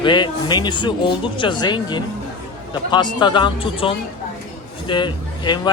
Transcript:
Ve menüsü oldukça zengin. İşte pastadan tutun, işte envai.